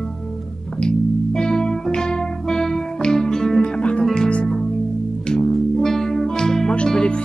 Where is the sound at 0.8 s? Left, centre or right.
Centre.